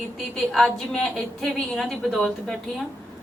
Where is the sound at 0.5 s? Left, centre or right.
Centre.